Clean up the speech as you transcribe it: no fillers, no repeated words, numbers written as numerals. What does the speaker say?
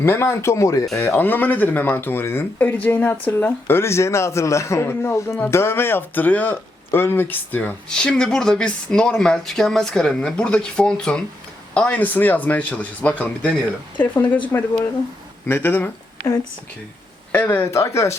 Memento Mori. Anlamı nedir Memento Mori'nin? Öleceğini hatırla. Öleceğini hatırla. Ölümlü olduğunu hatırla. Dövme yaptırıyor, ölmek istiyor. Şimdi burada biz normal tükenmez kalemle buradaki fontun aynısını yazmaya çalışacağız. Bakalım bir deneyelim. Telefonu gözükmedi bu arada. Netledi mi? Evet. Okey. Evet arkadaşlar.